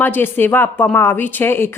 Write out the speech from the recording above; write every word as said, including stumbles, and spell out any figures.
જે સેવા આપવામાં આવી છે એ.